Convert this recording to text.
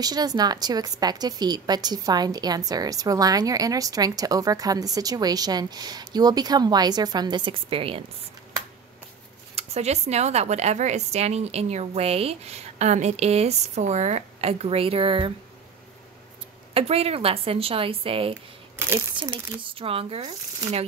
Is not to expect defeat, but to find answers. Rely on your inner strength to overcome the situation. You will become wiser from this experience. So just know that whatever is standing in your way, it is for a greater lesson, shall I say. It's to make you stronger. You know,